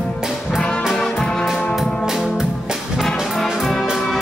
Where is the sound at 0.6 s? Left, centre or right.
Centre.